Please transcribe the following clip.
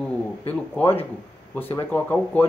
Pelo código, você vai colocar o código.